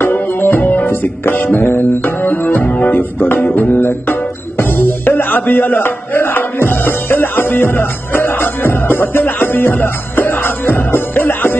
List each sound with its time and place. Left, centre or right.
0.0 s music: left